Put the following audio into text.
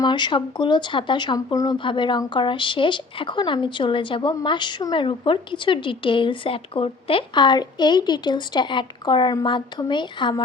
আমার সবগুলো ছাতা সম্পূর্ণভাবে রং করা শেষ। এখন আমি চলে যাব মাশরুমের উপর কিছু ডিটেইলস অ্যাড করতে। আর এই ডিটেলসটা অ্যাড করার মাধ্যমেই আমার